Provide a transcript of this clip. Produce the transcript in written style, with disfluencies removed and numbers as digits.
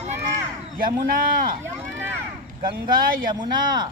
Yamuna, Ganga Yamuna.